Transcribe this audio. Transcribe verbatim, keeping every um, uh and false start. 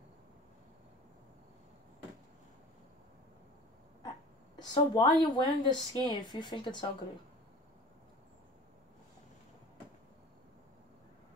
So why are you wearing this skin if you think it's ugly?